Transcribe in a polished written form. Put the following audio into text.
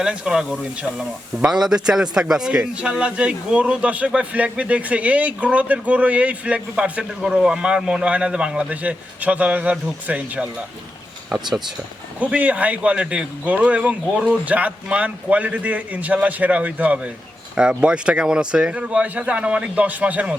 Challenge করা গরু ইনশাল্লাহ। বাংলাদেশ চ্যালেঞ্জ থাকবে আজকে। ইনশাল্লাহ। যে গরু দর্শক ভাই ফ্লেকভি দেখছে, এই গ্রোথের গরু, এই ফ্লেকভি পার্সেন্টের গরু আমার মনে হয় না যে বাংলাদেশে সচরাচর ঢুকছে ইনশাল্লাহ। আচ্ছা আচ্ছা। খুবই হাই কোয়ালিটি গরু এবং গরু জাত মান কোয়ালিটি দিয়ে ইনশাল্লাহ সেরা হইতে হবে। বয়সটা কেমন আছে? এটার বয়স আছে আনুমানিক 10 মাসের মতো।